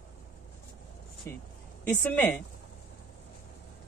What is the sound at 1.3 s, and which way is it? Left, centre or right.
Speech, centre.